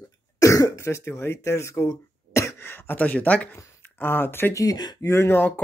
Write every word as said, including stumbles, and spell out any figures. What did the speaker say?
Přes tu hejterskou a takže tak. A třetí je nějaká.